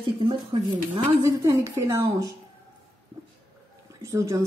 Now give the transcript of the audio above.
كيما تخرجي منها. نزيدو تاني في la hanche زوج.